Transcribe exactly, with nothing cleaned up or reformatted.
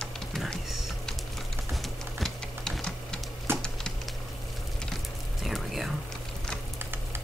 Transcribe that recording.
Nice. There we go.